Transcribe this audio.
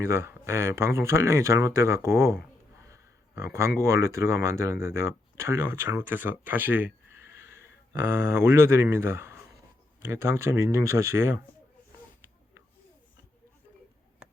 예, 방송 촬영이 잘못돼 갖고 광고가 원래 들어가면 안 되는데 내가 촬영을 잘못해서 다시 올려드립니다. 당첨 인증샷이에요.